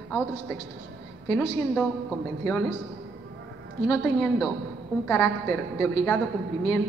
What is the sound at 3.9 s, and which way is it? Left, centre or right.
Speech, centre.